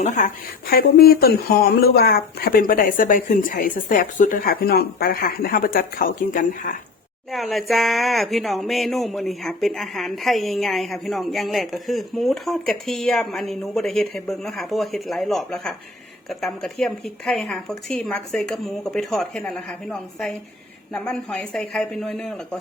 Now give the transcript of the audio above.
นะคะไผบ่มีต้นหอมหรือว่าถ้าเป็นปลาไดใส่ใบขึ้นไฉแซ่บสุดนะคะพี่น้องไปละค่ะนะคะไปจัดเขากินกันค่ะ แล้วละจ้าพี่น้องเมนูมื้อนี้ค่ะ เป็นอาหารไทยง่ายๆค่ะ พี่น้องอย่างแรกก็คือหมูทอดกระเทียม อันนี้หนูบ่ได้เฮ็ดให้เบิ่งเนาะค่ะเพราะว่าเฮ็ดหลายรอบแล้วค่ะก็ตำกระเทียมพริกไทยค่ะผักชีมักใส่กับหมูก็ไปทอดแค่นั้นแหละค่ะพี่น้องใส่น้ำมันหอยใส่ไข่ไปหน่อยนึงแล้วก็